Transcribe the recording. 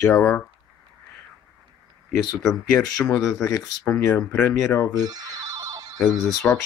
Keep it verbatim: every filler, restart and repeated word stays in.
Działa. Jest to ten pierwszy model, tak jak wspomniałem, premierowy. Ten ze słabszym.